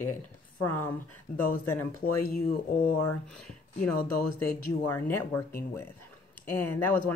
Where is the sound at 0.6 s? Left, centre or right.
Centre.